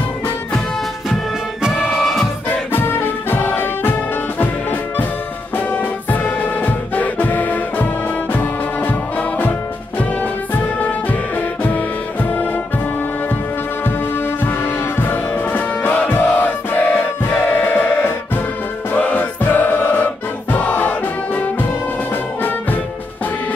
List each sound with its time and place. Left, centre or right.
1.6 s music: centre
2.7 s music: left
10.5 s music: left
13.8 s music: left